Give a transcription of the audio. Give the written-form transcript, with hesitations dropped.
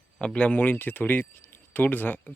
आपल्या मुळींची थोडी तूट.